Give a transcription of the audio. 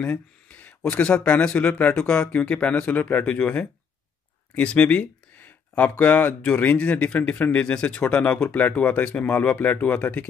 है। उसके साथ पेनिनसुलर प्लेटू का, क्योंकि पेनिनसुलर प्लेटू जो है इसमें भी आपका जो रेंजेस है different different range, जैसे छोटा नागपुर प्लेटू आता है, इसमें मालवा प्लेटू आता है, ठीक।